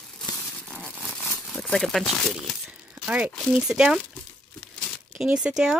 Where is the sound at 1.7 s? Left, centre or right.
Centre.